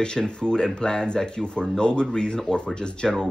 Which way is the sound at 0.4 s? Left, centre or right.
Left.